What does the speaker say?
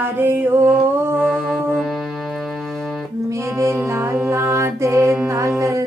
ओ, मेरे लाला दे नाल।